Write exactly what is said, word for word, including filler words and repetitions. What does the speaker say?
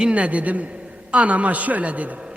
Dinle dedim, anama şöyle dedim.